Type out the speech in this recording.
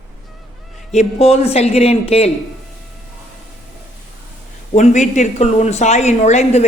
எப்போது செல்கிறேன் கேள். உன் வீட்டிற்குள் உன் சாயி நுழைந்து.